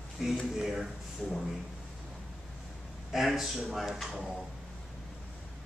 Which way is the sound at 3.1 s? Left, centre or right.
Centre.